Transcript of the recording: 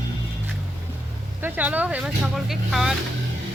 তো চলো এবার সকলকে খাওয়ার।